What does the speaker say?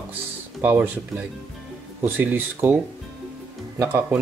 Power supply. Oscilloscope.